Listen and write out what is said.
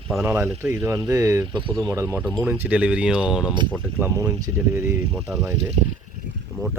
14,000 litre. இது வந்து இப்போ புது model motor. 3 inch டெலிவரியும் நம்ம போட்டுக்கலாம். 3 inch delivery motor தான் இது. மோட்டார்.